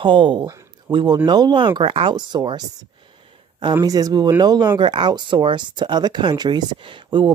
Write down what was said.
Whole. We will no longer outsource. He says we will no longer outsource to other countries. We will